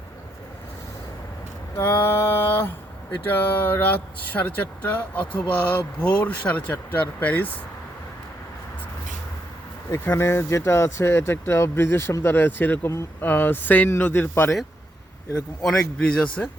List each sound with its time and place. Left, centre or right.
1.7 s a sound: left
3.2 s speech: left
9.9 s speech: left
15.6 s a man's voice: centre